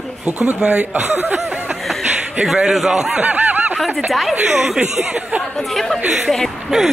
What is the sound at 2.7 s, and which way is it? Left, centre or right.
Speech, centre.